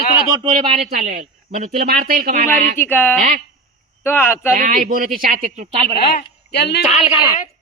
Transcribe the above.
तुला दोन टोले मारे चालेल, म्हणून तिला मारता येईल का मला? तू मारीती का? हा? तो हात चालू काय बोलते शांती, तू चाल बरं. हा? त्याला नाही मारता चाल घरात. येत.